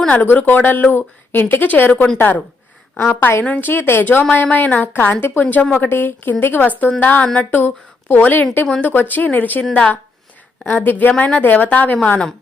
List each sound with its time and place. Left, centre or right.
0.1 s a woman's voice: left
3.4 s a woman's voice: left